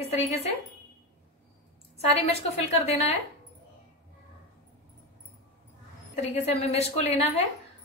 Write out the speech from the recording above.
इस तरीके से सारी मिर्च को फिल कर देना है। इस तरीके से हमें मिर्च को लेना है।